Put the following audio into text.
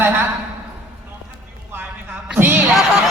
อะไรฮะ นี่แหละ